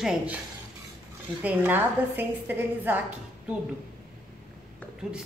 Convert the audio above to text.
Gente, não tem nada sem esterilizar aqui, tudo. Tudo.